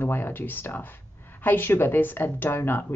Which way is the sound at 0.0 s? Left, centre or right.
Left.